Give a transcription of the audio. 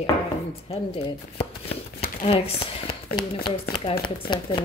Are intended. Ask the universe to guide, protect, and